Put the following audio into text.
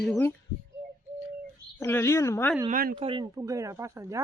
એટલે લ્યો ને માન માન કરીને પુગાડ્યા પાછા. જા.